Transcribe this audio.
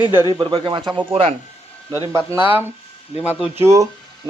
Ini dari berbagai macam ukuran, dari 46, 57,